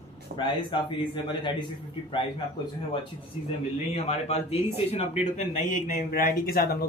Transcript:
Price काफी reasonable है, 3650 price में आपको जो है वो अच्छी अच्छी चीजें मिल रही हैं। हमारे पास daily session update होते हैं, नई एक नई वैरायटी के साथ हम लोग।